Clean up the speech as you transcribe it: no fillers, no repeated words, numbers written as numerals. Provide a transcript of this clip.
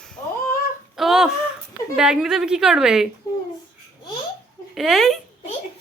ও, bag নিয়ে তুমি কি করবে? এই।